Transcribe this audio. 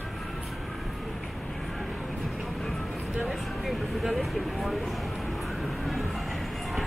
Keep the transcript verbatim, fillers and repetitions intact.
但是并不是在那些我。